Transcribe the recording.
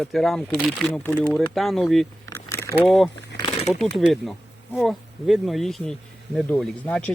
Рамкові пінополіуретанові. О, отут видно. О, видно їхній недолік. Значить,